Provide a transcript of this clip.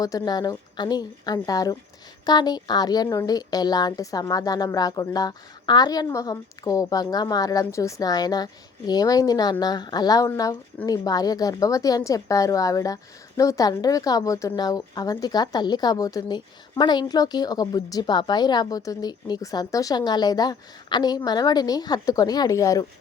పోతున్నాను అని అంటారు. కానీ ఆర్యన్ నుండి ఎలాంటి సమాధానం రాకుండా ఆర్యన్ మొహం కోపంగా మారడం చూసిన ఆయన, ఏమైంది నాన్న అలా ఉన్నావు? నీ భార్య గర్భవతి అని చెప్పారు ఆవిడ. నువ్వు తండ్రివి కాబోతున్నావు, అవంతిక తల్లి కాబోతుంది, మన ఇంట్లోకి ఒక బుజ్జి పాపాయి రాబోతుంది, నీకు సంతోషంగా లేదా అని మనవడిని హత్తుకొని అడిగారు.